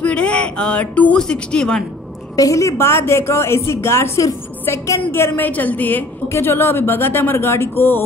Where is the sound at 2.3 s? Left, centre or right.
Left.